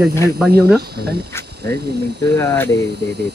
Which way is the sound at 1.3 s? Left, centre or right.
Centre.